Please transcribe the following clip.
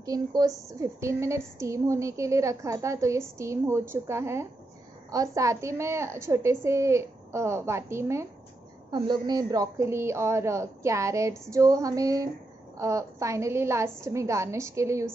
को 15 minute steam होने के लिए रखा था, तो ये स्टीम हो चुका है। और साथ ही में छोटे से वाटी में हम लोग ने ब्रोकली और कैरेट्स जो हमें फाइनली लास्ट में गार्निश के लिए यूज़।